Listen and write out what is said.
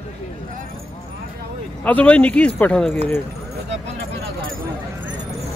अब्दुल भाई, निक्की इस पट्ठां दा केह् रेट?